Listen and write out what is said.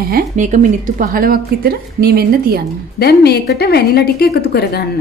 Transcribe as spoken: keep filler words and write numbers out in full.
නැහැ. මේක මිනිත්තු පහළොවක් විතර නිවෙන්න තියන්න. දැන් මේකට වැනිලා ටික එකතු කරගන්න.